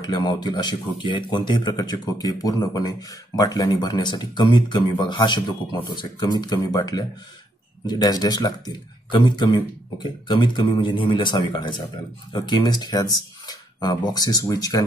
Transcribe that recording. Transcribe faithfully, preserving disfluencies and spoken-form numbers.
बाटल्या मावतील असे खोके आहेत. कोणत्याही प्रकारचे खोके पूर्णपणे बाटल्यांनी भरण्यासाठी कमीत कमी, बघा हा शब्द खूप महत्वाचा आहे, कमीत कमी बाटल्या म्हणजे डॅश डॅश लागतील. कमीत कमी, ओके, कमीत कमी म्हणजे नेहमी लसावी काढायचा आपल्याला. Chemist has boxes which can.